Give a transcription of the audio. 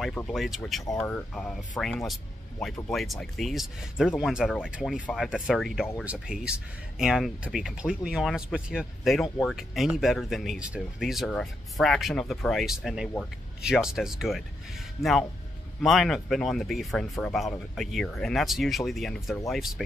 Wiper blades, which are frameless wiper blades like these. They're the ones that are like $25 to $30 a piece. And to be completely honest with you, they don't work any better than these do. These are a fraction of the price and they work just as good. Now, mine have been on the Befriend for about a year, and that's usually the end of their lifespan.